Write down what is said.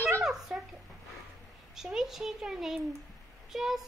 How about Circus? Should we change our name just